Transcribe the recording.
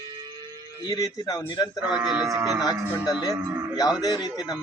ಈ ರೀತಿ ನಾವು ನಿರಂತರವಾಗಿ ಲಸಿಕೆಯನ್ನು ಹಾಕಿಸ್ಕೊಂಡಲ್ಲಿ ಯಾವುದೇ ರೀತಿ ನಮ್ಮ.